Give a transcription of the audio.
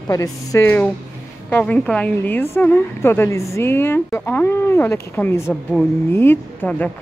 Apareceu. Calvin Klein lisa, né? Toda lisinha. Ai, olha que camisa bonita da